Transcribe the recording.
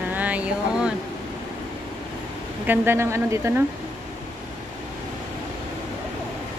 Ayun. Ang ganda ng ano dito, no?